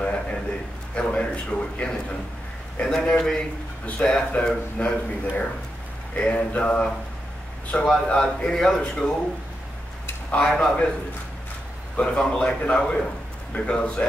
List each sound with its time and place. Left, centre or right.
0.0 s a sound: centre
0.9 s a man's voice: left
4.0 s a man's voice: left; by 9.1 s centre
10.3 s speech: centre
12.0 s speech: centre